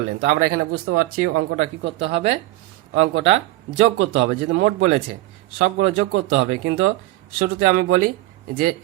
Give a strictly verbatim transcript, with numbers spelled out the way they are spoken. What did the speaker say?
তো আমরা এখানে বুঝতে পারছি অঙ্কটা কি করতে হবে, অঙ্কটা যোগ করতে হবে। যেহেতু মোট বলেছে সবগুলো যোগ করতে হবে। কিন্তু শুরুতে আমি বলি যে।